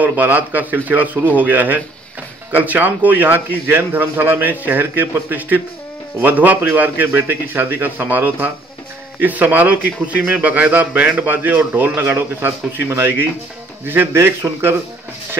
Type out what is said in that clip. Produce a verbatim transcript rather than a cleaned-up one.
और बारात का सिलसिला शुरू हो गया है। कल शाम को यहाँ की जैन धर्मशाला में शहर के प्रतिष्ठित वधवा परिवार के बेटे की शादी का समारोह था। इस समारोह की खुशी में बाकायदा बैंड बाजे और ढोल नगाड़ों के साथ खुशी मनाई गई, जिसे देख सुनकर।